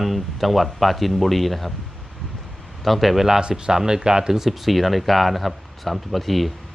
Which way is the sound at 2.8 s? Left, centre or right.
Centre.